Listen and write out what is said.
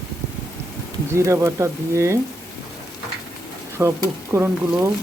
জিরা বাটা দিয়ে সব উপকরণগুলো।